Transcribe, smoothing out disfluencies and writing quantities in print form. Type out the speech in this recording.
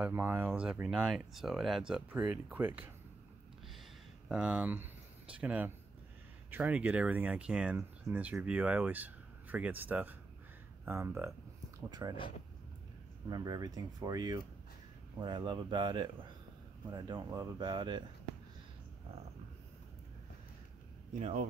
Miles every night, so it adds up pretty quick. Just gonna try to get everything I can in this review. I always forget stuff, but we'll try to remember everything for you, what I love about it, what I don't love about it. You know,